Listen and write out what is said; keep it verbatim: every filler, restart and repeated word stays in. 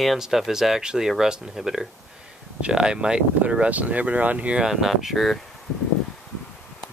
Tan stuff is actually a rust inhibitor. Which I might put a rust inhibitor on here, I'm not sure.